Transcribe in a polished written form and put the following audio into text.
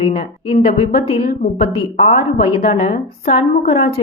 இந்த விபத்தில் 36 வயதான சண்முகராஜ்.